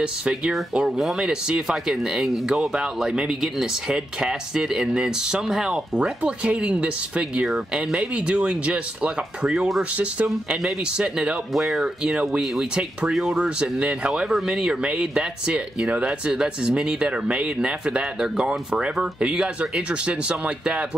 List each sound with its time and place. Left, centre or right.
0.0 s speech: centre